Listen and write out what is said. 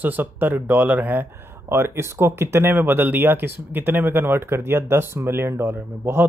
$70 हैं और इसको कितने में बदल दिया, कितने में कन्वर्ट कर दिया, 10 मिलियन डॉलर में। बहुत।